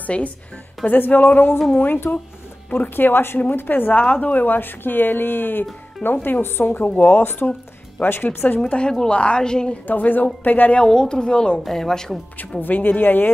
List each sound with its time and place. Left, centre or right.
0.0 s speech: left
0.8 s speech: left
3.3 s speech: left
8.6 s a woman's voice: left
9.8 s speech: left
10.8 s a woman's voice: centre
12.4 s speech: left